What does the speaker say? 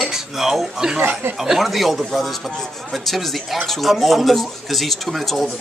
No, I'm not. I'm one of the older brothers, but Tim is the actual oldest because he's 2 minutes older.